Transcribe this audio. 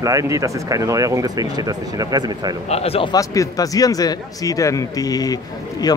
Bleiben die, das ist keine Neuerung, deswegen steht das nicht in der Pressemitteilung. Also auf was basieren Sie denn Ihre